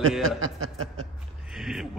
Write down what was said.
Galera.